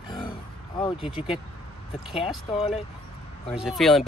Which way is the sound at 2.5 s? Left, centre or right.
Centre.